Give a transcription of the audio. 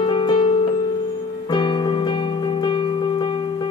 (no speech)